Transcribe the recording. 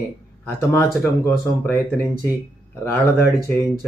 హతమార్చడం కోసం ప్రయత్నించి రాళ్లదాడి చేయించారు.